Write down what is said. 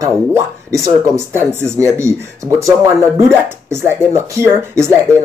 what the circumstances may be. But some man not do that. It's like them not care. It's like they